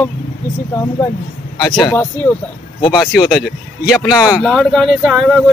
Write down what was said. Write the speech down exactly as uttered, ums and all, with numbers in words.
किसी काम का नहीं। अच्छा, वो बासी होता है, वो बासी होता है जो ये अपना लाड़काने से आएगा।